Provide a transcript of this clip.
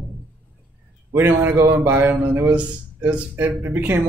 We didn't want to go and buy them, and it became.